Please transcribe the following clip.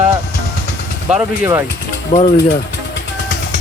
12 বিঘে ভাই। 12 বিঘা।